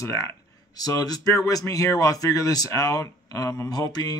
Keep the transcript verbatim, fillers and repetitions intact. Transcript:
Of that. So just bear with me here while I figure this out. Um, I'm hoping.